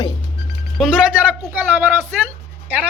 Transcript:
বন্ধুরা, যারা কোকা লাভার আছেন এরা।